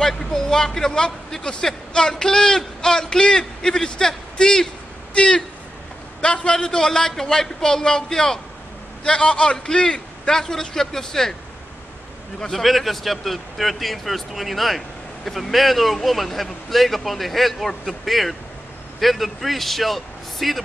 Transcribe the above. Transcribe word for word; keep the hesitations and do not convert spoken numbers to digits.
White people walking around, they could say, unclean, unclean. Even if it's thief, thief. That's why they don't like the white people around there. They are unclean. That's what the scripture said. You got something? Leviticus chapter thirteen, verse twenty-nine. If a man or a woman have a plague upon the head or the beard, then the priest shall see the